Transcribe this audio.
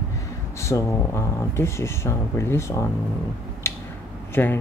So this is released on